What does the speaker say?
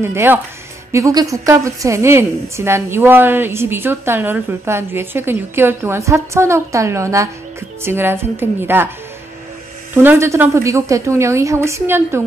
했는데요. 미국의 국가부채는 지난 2월 22조 달러를 돌파한 뒤에 최근 6개월 동안 4천억 달러나 급증을 한 상태입니다. 도널드 트럼프 미국 대통령이 향후 10년 동안